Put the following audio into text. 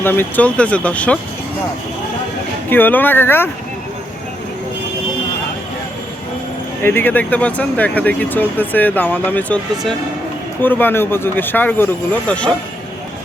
দামি চলতেছে দর্শক। কি হলো না কাকা? এইদিকে দেখতে পাচ্ছেন দেখা দেখি চলতেছে, দামাদামি চলতেছে কুরবানি উপযোগী ষাঁড় গরুগুলো দর্শক।